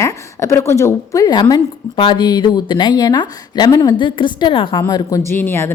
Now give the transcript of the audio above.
அப்புறம் கொஞ்சம் உப்பு, லெமன் பாதி இது ஊற்றினேன். ஏன்னா லெமன் வந்து கிறிஸ்டல் ஆகாமல் இருக்கும் ஜீனி.